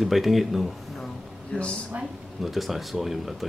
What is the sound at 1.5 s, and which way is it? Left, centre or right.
Speech, left.